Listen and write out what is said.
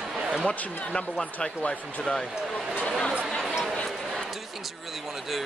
And what's your number one takeaway from today? Do things you really want to do.